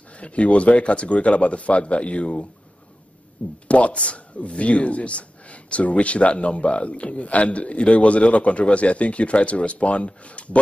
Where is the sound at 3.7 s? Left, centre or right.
Left.